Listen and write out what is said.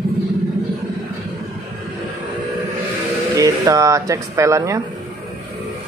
Kita cek setelannya.